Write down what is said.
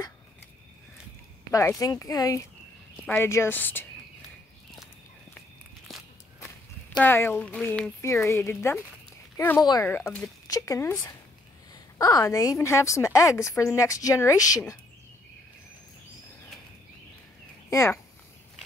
But I think I might have just mildly infuriated them. Here are more of the chickens. Ah, and they even have some eggs for the next generation. Yeah.